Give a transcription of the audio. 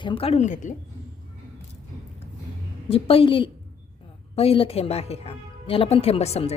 थेंब काढून घेतले. जी पहिलं थेंब आहे हा, याला पण थेंबच समजायचं.